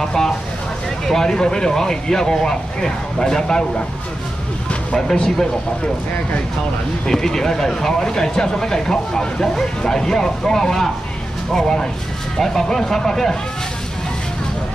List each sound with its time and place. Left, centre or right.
0.0 s speech: centre
5.1 s speech: centre
7.1 s speech: centre